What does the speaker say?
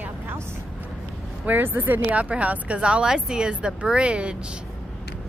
Opera House. Where's the Sydney Opera House? Because all I see is the bridge.